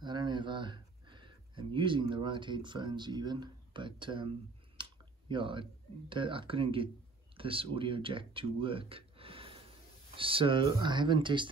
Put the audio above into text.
I don't know if I am using the right headphones even, but yeah, I couldn't get this Audiojack to work. So I haven't tested.